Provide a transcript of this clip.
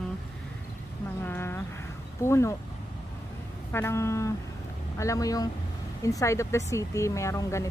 Mga puno. Parang, alam mo yung inside of the city, merong ganito.